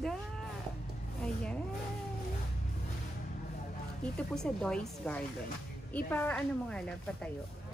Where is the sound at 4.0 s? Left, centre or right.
Centre.